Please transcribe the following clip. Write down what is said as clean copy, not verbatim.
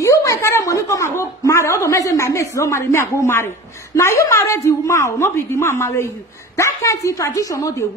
You wey carry money come and go marry, all the men say my mates don marry, me I go marry. Na you marry the woman o, no be the man marry you. That kind thing, tradition no dey.